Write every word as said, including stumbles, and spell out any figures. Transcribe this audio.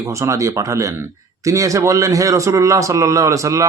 ঘোষণা দিয়ে পাঠালেন। তিনি এসে বললেন, হে রসুলুল্লাহ সাল্লাহ সাল্লাম।